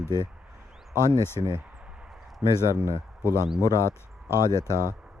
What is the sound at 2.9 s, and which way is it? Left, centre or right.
Speech, left.